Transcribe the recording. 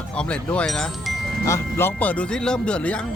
ออมเล็ตด้วยนะ อ่ะ ลองเปิดดูซิเริ่มเดือดหรือยัง